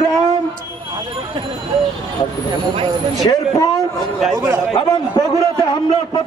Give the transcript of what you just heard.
শেরপুর এবং বগুড়াতে হামলার।